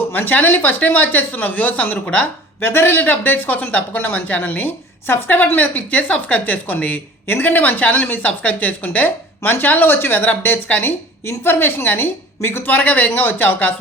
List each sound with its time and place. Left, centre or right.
0.1 s speech: left
2.6 s speech: left